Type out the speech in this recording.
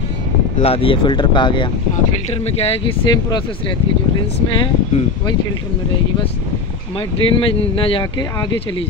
ला दिए, फिल्टर पे आ गया। हाँ, फिल्टर में क्या है कि सेम प्रोसेस रहती है जो रिंस में है वही फिल्टर में रहेगी, बस हमारे ड्रेन में ना जाके आगे चली।